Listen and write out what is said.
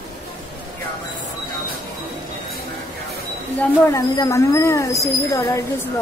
যাম বাৰু, নামি যাম। আমি মানে চুইগিত অৰ্ডাৰ দি থৈছিলোঁ।